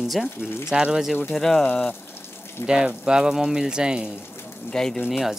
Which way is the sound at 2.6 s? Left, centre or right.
Centre.